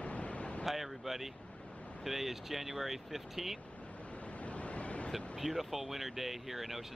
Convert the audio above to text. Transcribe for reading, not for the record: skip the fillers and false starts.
Hi everybody. Today is January 15th. It's a beautiful winter day here in Ocean